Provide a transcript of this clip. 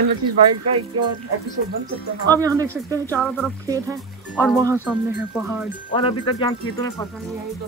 Versus wild का एक और एपिसोड बन सकता है। आप यहाँ देख सकते हैं चारों तरफ खेत है और वहाँ सामने है पहाड़। और अभी तक यहाँ खेतों में फसल नहीं आई। तो।